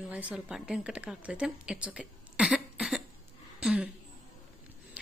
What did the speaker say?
Voice ಸ್ವಲ್ಪ ಡೆಂಕಟಕ್ಕಾಗ್ತೈತೆ, it's okay.